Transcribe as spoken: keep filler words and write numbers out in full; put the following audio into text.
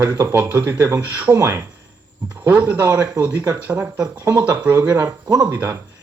পদ্ধতিতে এবং সময়ে ভোট দেওয়ার একটা অধিকার ছাড়া তার ক্ষমতা প্রয়োগের আর কোনো বিধান।